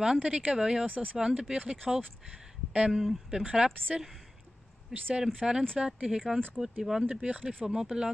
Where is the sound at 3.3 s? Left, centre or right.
Centre.